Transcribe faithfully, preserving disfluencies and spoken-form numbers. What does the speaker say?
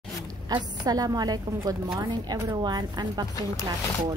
Assalamualaikum, good morning everyone. Unboxing flat haul.